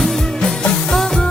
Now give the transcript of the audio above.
ওগো।